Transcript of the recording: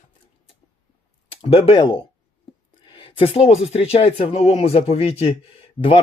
Бебело. Це слово зустрічається в Новому Заповіті два